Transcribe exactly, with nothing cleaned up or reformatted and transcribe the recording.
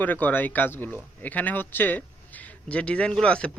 করে করা এই কাজগুলো। এখানে হচ্ছে যে ডিজাইনগুলো আছে।